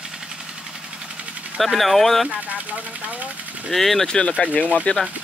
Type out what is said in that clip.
តែពីណាអូនអេនៅឆ្លៀតលកាច់រៀងមកទៀតណា។